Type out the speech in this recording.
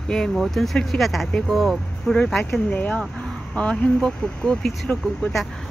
예, 모든 설치가 다 되고 불을 밝혔네요. 행복 북구 빛으로 꿈꾸다.